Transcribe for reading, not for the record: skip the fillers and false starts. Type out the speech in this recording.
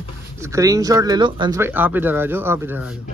Screenshot ले लो। अंश भाई आप इधर आ जाओ, आप इधर आ जाओ।